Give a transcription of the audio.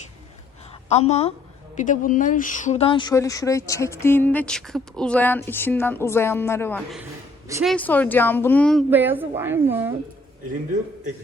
Ama bir de bunların şuradan şöyle şurayı çektiğinde çıkıp uzayan, içinden uzayanları var. Şey soracağım, bunun beyazı var mı? Elimde yok.